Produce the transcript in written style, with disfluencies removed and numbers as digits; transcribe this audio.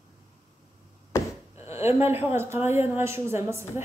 Ma leḥḥuɣ ɣer leqraya neɣ acu, zeɛma ṣṣbeḥ.